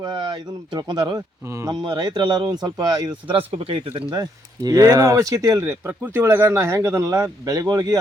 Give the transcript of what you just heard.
ಇದನ್ನ ತಿಳ್ಕೊಂಡಾರು. ನಮ್ಮ ರೈತರೆಲ್ಲರೂ ಒಂದ್ ಸ್ವಲ್ಪ ಇದು ಸುಧಾರಿಸ್ಕೋಬೇಕಾಗಿತ್ತು. ಇದರಿಂದ ಏನೂ ಅವಶ್ಯಕತೆ ಇಲ್ರಿ. ಪ್ರಕೃತಿ ಒಳಗ ನಾ ಹೆಂಗದನಲ್ಲ ಬೆಳೆಗಳಿಗೆ.